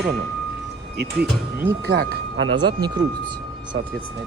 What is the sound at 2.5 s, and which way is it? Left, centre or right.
Speech, centre.